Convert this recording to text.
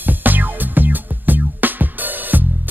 (no speech)